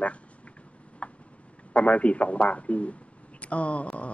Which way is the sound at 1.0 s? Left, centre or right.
Left.